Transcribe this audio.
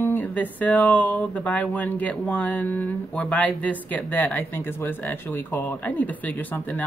The sale, the buy one, get one, or buy this, get that, I think is what it's actually called. I need to figure something out.